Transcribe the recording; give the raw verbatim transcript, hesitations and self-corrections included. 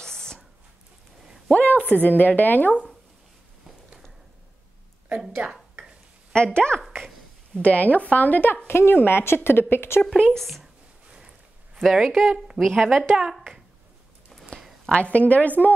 What else is in there, Daniel? A duck. A duck. Daniel found a duck. Can you match it to the picture, please? Very good. We have a duck. I think there is more.